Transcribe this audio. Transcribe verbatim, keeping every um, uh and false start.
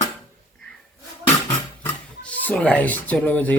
So guys, ચલો હવે જઈએ.